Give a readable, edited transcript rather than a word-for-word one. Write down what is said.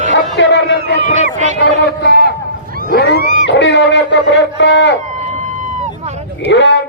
हत्या मारण्याचा प्रयत्न करण्याचा, वरून थोडी लावण्याचा प्रयत्न. इराण.